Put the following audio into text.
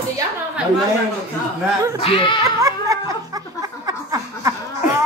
Y'all know My name is not Jeffrey.